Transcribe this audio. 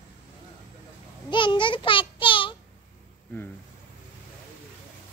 ഇതെന്തൊരു പറ്റേ?